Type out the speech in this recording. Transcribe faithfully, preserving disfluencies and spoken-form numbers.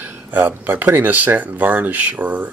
Uh, by putting this satin varnish or